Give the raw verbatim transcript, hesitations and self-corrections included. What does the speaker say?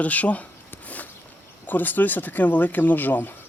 Що користуюся таким великим ножом.